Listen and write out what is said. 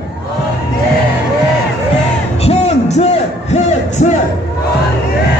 헌재 해체!